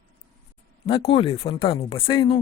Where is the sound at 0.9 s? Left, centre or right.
Left.